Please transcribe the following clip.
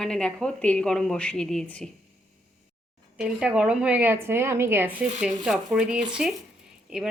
মানে দেখো তেল গরম বসিয়ে দিয়েছি। তেলটা গরম হয়ে গেছে, আমি গ্যাসের ফ্লেমটা অফ করে দিয়েছি। এবার।